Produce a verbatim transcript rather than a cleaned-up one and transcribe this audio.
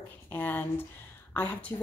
And I have two